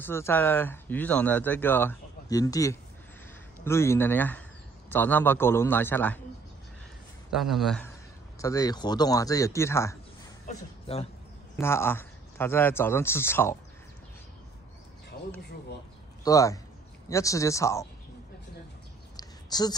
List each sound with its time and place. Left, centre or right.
0.0 s a man's voice: centre
7.3 s a man's voice: centre
8.4 s speech: centre
10.4 s a sound: left
11.6 s speech: centre
16.3 s speech: centre
19.1 s a sound: centre